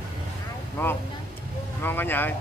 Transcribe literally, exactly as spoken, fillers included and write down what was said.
Ngon. Ngon cả nhà ơi.